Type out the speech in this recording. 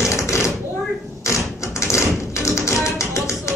Or you have also